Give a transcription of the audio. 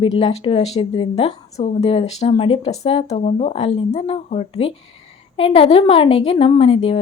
ಬಿಡಲ್ಲ ಅಷ್ಟು ರಶ್ ಇದ್ರಿಂದ. ಸೊ ದೇವರ ದರ್ಶನ ಮಾಡಿ ಪ್ರಸಾದ ತೊಗೊಂಡು ಅಲ್ಲಿಂದ ನಾವು ಹೊರಟ್ವಿ. ಆ್ಯಂಡ್ ಅದ್ರ ಮಾರನೆಗೆ ನಮ್ಮ ಮನೆ ದೇವರ.